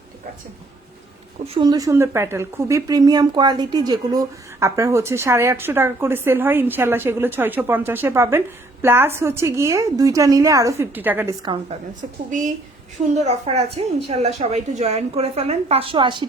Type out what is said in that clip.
ঠিক আছে? খুব সুন্দর সুন্দর প্যাটেল, খুবই প্রিমিয়াম কোয়ালিটি, যেগুলো আপনার হচ্ছে 850 টাকা করে সেল হয়, ইনশাল্লাহ সেগুলো 650-এ পাবেন। প্লাস হচ্ছে গিয়ে দুইটা নিলে আরো 50 টাকা ডিসকাউন্ট পাবেন। সো খুবই সুন্দর অফার আছে, ইনশাল্লাহ সবাই একটু জয়েন করে ফেলেন। 580।